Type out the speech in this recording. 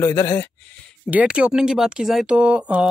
इधर है। गेट की ओपनिंग की बात की जाए तो।